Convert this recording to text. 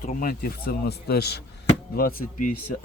Інструментів це в нас теж 20-50.